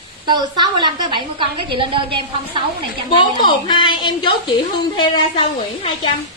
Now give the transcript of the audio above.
Từ 65 tới 70 cân các chị lên đơn cho em 06 này 125. 412 em chốt chị Hương Thera Sao Nguyễn 200.